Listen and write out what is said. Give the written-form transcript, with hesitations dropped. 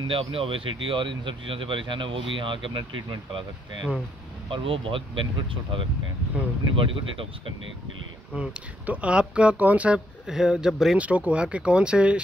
अपनी ओबेसिटी और इन सब चीज़ों से परेशान है, वो भी यहाँ के अपना ट्रीटमेंट करा सकते हैं और वो बहुत बेनिफिट्स उठा सकते हैं अपनी बॉडी को डिटॉक्स करने के लिए। तो आपका कौन सा है, जब ब्रेन स्ट्रोक हुआ कि कौन से?